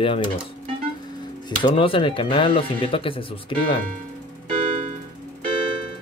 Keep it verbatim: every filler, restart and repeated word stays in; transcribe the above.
Amigos. Si son nuevos en el canal, los invito a que se suscriban.